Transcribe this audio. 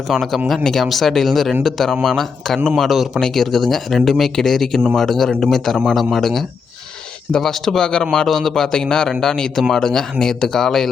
வணக்கம்ங்க. இன்றைக்கி அம்சாட்டிலேருந்து ரெண்டு தரமான கன்று மாடு விற்பனைக்கு இருக்குதுங்க. ரெண்டுமே கிடேரி கன்று மாடுங்க. ரெண்டுமே தரமான மாடுங்க. இந்த ஃபஸ்ட்டு பார்க்குற மாடு வந்து பார்த்தீங்கன்னா ரெண்டாம் நீத்து மாடுங்க. நேற்று காலையில்.